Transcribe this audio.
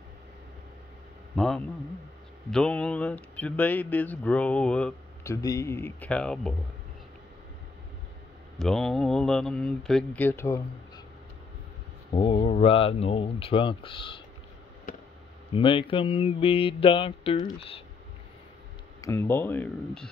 Mama, don't let your babies grow up to be cowboys. Don't let 'em pick guitars or ride in old trucks. Make 'em be doctors and lawyers.